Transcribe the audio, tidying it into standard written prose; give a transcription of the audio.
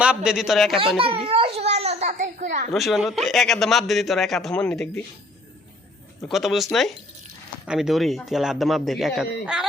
মাপ দে দি তোর এক হাত নি দেখবি। রস বানাও তাতে করে। রশি বানবো, এক হাত মাপ দে দি তোর এক হাত সমান নি দেখবি। কত বুঝছ নাই? আমি দৌড়ি, তুই হাত মাপ দেখ এক হাত। আর।